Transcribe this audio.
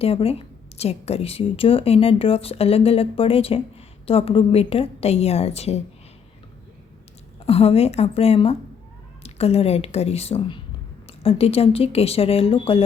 આપણે ચેક કરીશું. જો એના ડ્રોપ્સ અલગ અલગ પડે છે તો આપણું બેટર તૈયાર છે. હવે આપણે એમાં કલર એડ કરીશું. અડધી ચમચી કેસર યલો કલર.